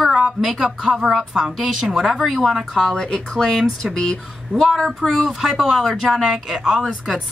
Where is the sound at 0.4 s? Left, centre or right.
Centre.